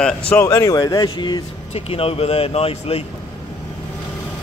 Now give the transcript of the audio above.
So anyway, there she is, ticking over there nicely.